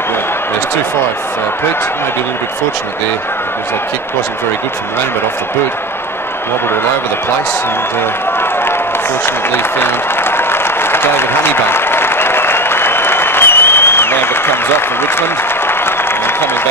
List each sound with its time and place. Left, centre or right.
9.2 s applause: left